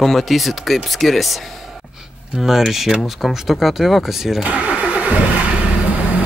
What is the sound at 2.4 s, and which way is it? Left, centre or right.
Speech, centre.